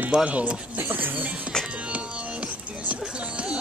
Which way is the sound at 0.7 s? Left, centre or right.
Right.